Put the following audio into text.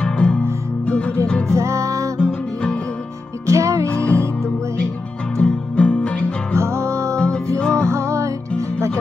Who didn't value you. You carried the weight of your heart like a